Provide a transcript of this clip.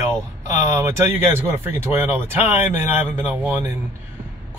I tell you guys I go on a freaking toy hunt all the time, and I haven't been on one in